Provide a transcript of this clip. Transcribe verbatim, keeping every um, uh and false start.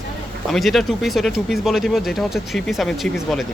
আমি যেটা two piece ওটা টু পিস বলে দিব, যেটা হচ্ছে থ্রি পিস আমি থ্রি পিস বলে দিব।